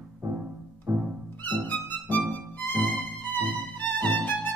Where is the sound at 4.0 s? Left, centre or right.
Left.